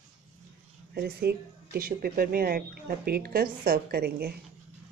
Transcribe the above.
और इसे tissue paper में लपेट कर सर्व करेंगे।